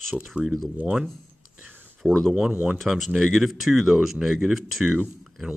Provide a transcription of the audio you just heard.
So 3 to the 1. 4 to the 1, 1 times negative 2, those negative 2, and